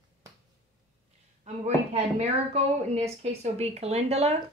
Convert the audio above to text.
I'm going to add marigold, in this case it'll be calendula.